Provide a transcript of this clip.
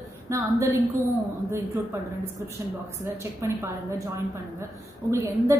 நான் அந்த லிங்க்கும் வந்து இன்க்ளூட் பண்ணுறேன் டிஸ்கிரிப்ஷன் பாக்ஸில். செக் பண்ணி பாருங்கள், ஜாயின் பண்ணுங்கள். உங்களுக்கு எந்த